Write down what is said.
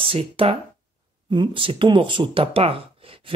C'est ton morceau, ta part.